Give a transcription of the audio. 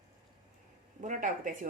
பரோட்டாவுக்கு பேசி.